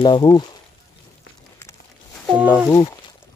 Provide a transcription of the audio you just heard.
Allahu Allahu.